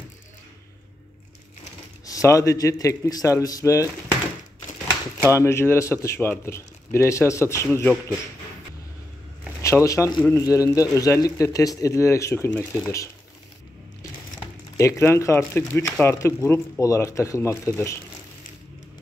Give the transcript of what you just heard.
Sadece teknik servis ve tamircilere satış vardır. Bireysel satışımız yoktur. Çalışan ürün üzerinde özellikle test edilerek sökülmektedir. Ekran kartı, güç kartı grup olarak takılmaktadır.